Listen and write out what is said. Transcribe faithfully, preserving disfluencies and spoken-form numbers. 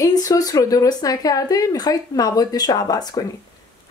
این سس رو درست نکرده می‌خواید موادش رو عوض کنید.